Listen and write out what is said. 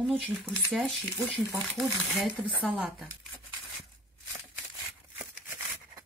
Он очень хрустящий, очень подходит для этого салата.